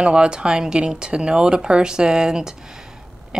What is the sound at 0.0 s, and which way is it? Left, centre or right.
A woman's voice, centre.